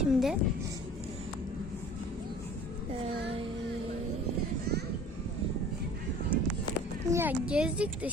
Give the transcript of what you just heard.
Şimdi ya gezdik de.